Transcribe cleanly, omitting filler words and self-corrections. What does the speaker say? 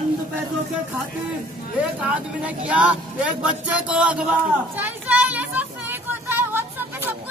पैसों के खातिर एक आदमी ने किया एक बच्चे को अगवा। चल चल, ये सब फेक होता है, व्हाट्सएप पे सब।